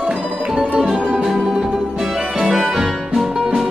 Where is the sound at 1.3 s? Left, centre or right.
Centre.